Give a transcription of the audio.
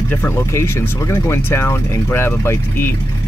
Different locations. So we're gonna go in town and grab a bite to eat.